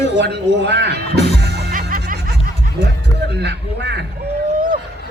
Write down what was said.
อวนอัว เบิดขึ้นละกูว่า